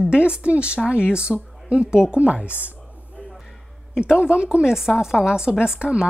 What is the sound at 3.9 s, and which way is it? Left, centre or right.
Speech, centre.